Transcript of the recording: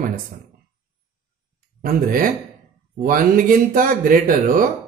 -1. ಅಂದರೆ 1ಗಿಂತ ಗ್ರೇಟರು.